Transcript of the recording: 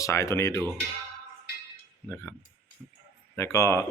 สายตัวนี้ดู นะครับ แล้วก็